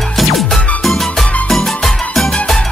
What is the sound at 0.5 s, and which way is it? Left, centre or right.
Music, centre.